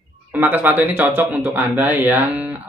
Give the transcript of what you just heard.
Memakai sepatu ini cocok untuk Anda yang